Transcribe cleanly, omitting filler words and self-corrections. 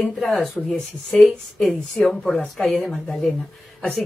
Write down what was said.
Entra a su 16 edición por las calles de Magdalena. Así.